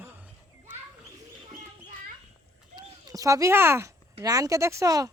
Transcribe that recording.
ফাবিহা, রানকে দেখছো?